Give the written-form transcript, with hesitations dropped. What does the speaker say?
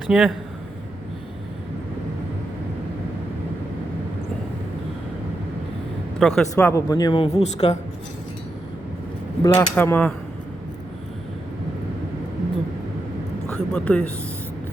Tnie. Trochę słabo, bo nie mam wózka. Blacha ma, chyba to jest.